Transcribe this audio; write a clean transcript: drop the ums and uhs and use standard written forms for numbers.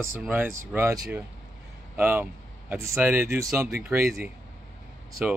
Custom Rides, Raj here. I decided to do something crazy. So